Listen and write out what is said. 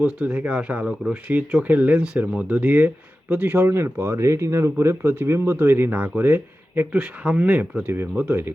বস্তু থেকে আসা আলোক রশ্মি চোখের লেন্সের মধ্য দিয়ে প্রতিসরণের পর রেটিনার উপরে প্রতিবিম্ব তৈরি না করে একটু সামনে প্রতিবিম্ব তৈরি।